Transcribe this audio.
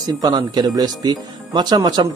Simpanan KWSP, macam-macam.